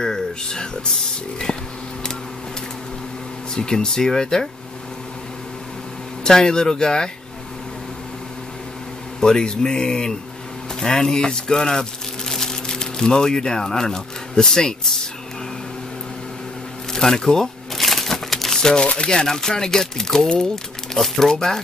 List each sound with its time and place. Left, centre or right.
0.0 s a sound: centre
1.5 s speech: left
3.5 s speech: left
6.2 s speech: left
9.2 s speech: left
16.9 s speech: centre
17.7 s crushing: centre
18.3 s crumpling: centre
18.6 s speech: left